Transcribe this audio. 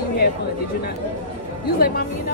You had fun, did you not? You was like, Mommy, you know.